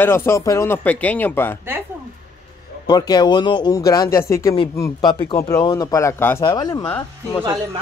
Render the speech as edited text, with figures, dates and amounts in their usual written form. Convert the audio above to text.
Pero unos pequeños, pa. ¿De eso? Porque un grande así que mi papi compró uno para la casa, vale más. Sí, vale más.